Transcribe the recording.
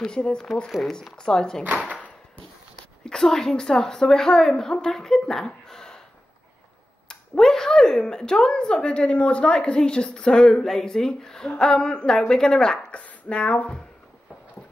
You see those more screws? Exciting. Exciting stuff. So we're home. I'm knackered now. We're home. John's not going to do any more tonight because he's just so lazy. No, we're going to relax now.